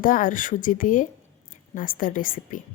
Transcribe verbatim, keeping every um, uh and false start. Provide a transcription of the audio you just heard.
আর সুজি দিয়ে নাস্তার রেসিপি।